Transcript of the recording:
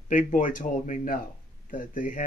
Big Boy told me no, that they